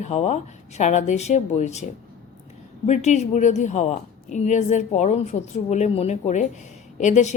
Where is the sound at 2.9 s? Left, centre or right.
Left.